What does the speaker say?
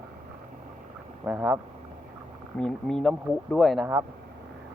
นะครับ มีน้ำพุด้วยนะครับ